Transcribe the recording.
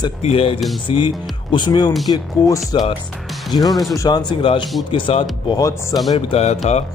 सकती है एजेंसी, उसमें उनके को स्टार्स जिन्होंने सुशांत सिंह राजपूत के साथ बहुत समय बिताया था।